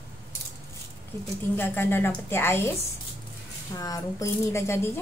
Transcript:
Kita tinggalkan dalam peti ais. Rupa inilah jadinya.